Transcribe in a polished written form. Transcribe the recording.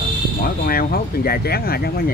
Mỗi con heo hốt chừng vài chén à chứ không có nhiều.